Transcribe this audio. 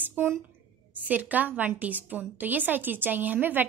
Spoon, सिरका 1 teaspoon. तो ये सारी चीज़ चाहिए हमें वेट।